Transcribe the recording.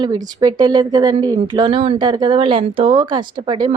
విడిచిపెట్టేలేదు కదండి, ఇంట్లోనే ఉంటారు కదా. వాళ్ళు ఎంతో కష్టపడి.